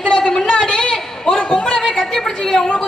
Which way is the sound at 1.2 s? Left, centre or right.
Centre.